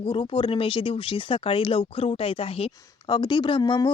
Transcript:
गुरुपौर्णिमेच्या दिवशी सकाळी लवकर उठायचं आहे. अगदी.